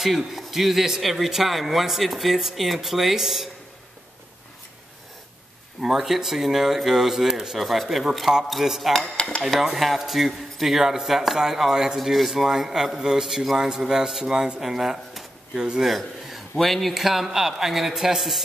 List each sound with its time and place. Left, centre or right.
0.0 s speech: centre
5.8 s speech: centre
9.1 s speech: centre
9.7 s speech: centre
15.9 s a sound: centre
16.5 s speech: centre